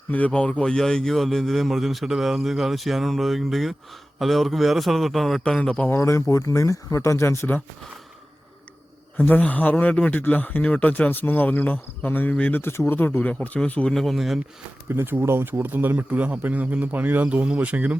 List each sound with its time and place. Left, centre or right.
0.1 s speech: centre
5.9 s speech: left
9.1 s speech: left
13.9 s speech: centre
14.8 s speech: right